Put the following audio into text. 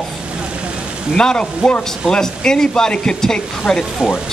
Not of works, lest anybody could take credit for it.